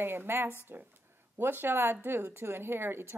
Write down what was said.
Saying, Master, what shall I do to inherit eternal